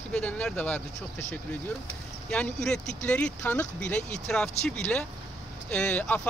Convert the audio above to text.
Edenler de vardı. Çok teşekkür ediyorum. Yani ürettikleri tanık bile, itirafçı bile.